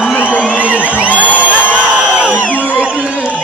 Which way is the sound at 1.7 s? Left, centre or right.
Right.